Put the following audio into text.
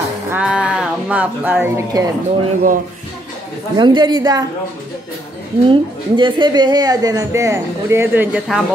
아, 엄마 아빠 이렇게 놀고 명절이다. 응? 이제 세배해야 되는데 우리 애들 이제 다.